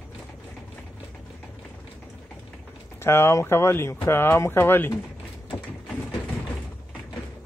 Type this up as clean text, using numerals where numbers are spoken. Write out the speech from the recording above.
Calma, cavalinho. Calma, cavalinho.